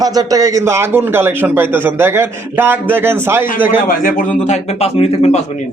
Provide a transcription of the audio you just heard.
হাজার টাকায় কিন্তু আগুন কালেকশন পাইতেছেন। দেখেন ডাক, দেখেন সাইজ, দেখেন। ভাই, যে পর্যন্ত থাকবেন 5 মিনিট থাকবেন, 5 মিনিট।